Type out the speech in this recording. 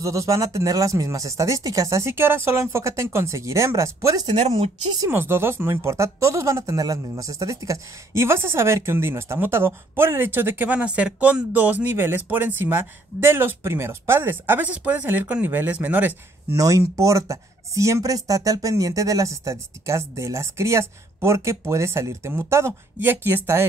Dodos van a tener las mismas estadísticas, así que ahora solo enfócate en conseguir hembras. Puedes tener muchísimos dodos, no importa, todos van a tener las mismas estadísticas. Y vas a saber que un dino está mutado por el hecho de que van a ser con dos niveles por encima de los primeros padres. A veces puede salir con niveles menores, no importa. Siempre estate al pendiente de las estadísticas de las crías, porque puede salirte mutado. Y aquí está.